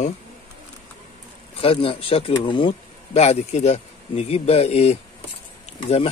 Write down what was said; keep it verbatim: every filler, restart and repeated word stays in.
خدنا شكل الريموت. بعد كده نجيب بقى إيه زي ما.